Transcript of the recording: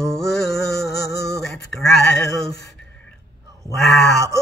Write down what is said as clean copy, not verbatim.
Ooh, that's gross. Wow.